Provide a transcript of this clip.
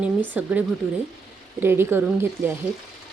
मी सगळे भटुरे रेडी करून घेतले आहेत.